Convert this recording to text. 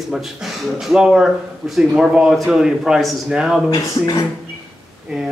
Much, much lower. We're seeing more volatility in prices now than we've seen.